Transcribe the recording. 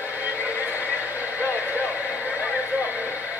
Go, go. Hands up.